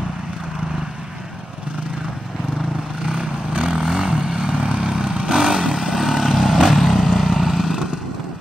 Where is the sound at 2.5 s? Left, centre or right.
Centre; by 3.4 s right.